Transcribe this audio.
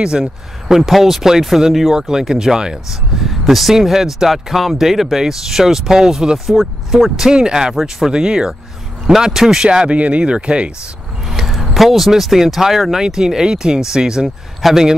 Season when Poles played for the New York Lincoln Giants. The Seamheads.com database shows Poles with a 414 average for the year. Not too shabby in either case. Poles missed the entire 1918 season, having